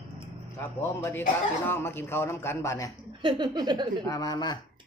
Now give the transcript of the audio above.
ครับผมสวัสดีครับพี่น้องมากินข้าวน้ำกันบัดเนี่ย มามามา